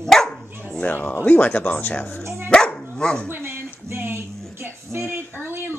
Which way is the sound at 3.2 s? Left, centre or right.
Right.